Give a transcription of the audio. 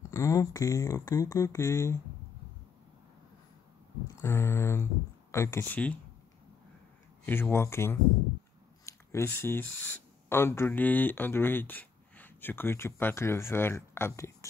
Okay. And I can see it's working. This is Android security patch level update.